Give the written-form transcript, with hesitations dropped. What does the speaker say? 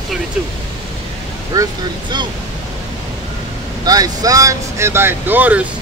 32. Verse 32. Thy sons and thy daughters.